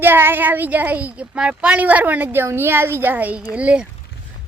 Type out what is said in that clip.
જાય, આવી જાય કે મારે પાણી વારવા નથી જવું, ન્યા આવી જાય કે લે.